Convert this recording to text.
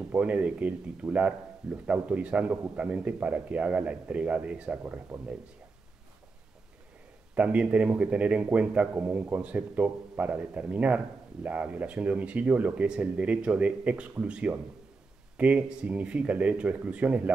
Supone de que el titular lo está autorizando justamente para que haga la entrega de esa correspondencia. También tenemos que tener en cuenta como un concepto para determinar la violación de domicilio lo que es el derecho de exclusión. ¿Qué significa el derecho de exclusión? Es la